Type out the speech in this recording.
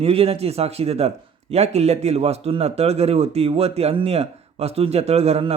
नियोजनाची साक्षी देतात. या किल्ल्यातील वास्तूंना तळघरे होती व ती अन्य वास्तूंच्या तळघरांना.